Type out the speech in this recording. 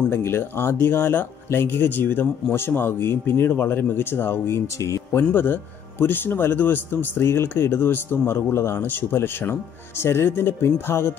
ഉണ്ടെങ്കിൽ ആദ്യകാല ലൈംഗിക ജീവിതം മോശമാവുകയും പിന്നീട് വളരെ മികച്ചതാവുകയും ചെയ്യും. 9. പുരുഷന് വലതുവശത്തും സ്ത്രീകൾക്ക് ഇടതുവശത്തും മറുകുള്ളതാണ് ശുഭലക്ഷണം. ശരീരത്തിന്റെ പിൻഭാഗത്ത്.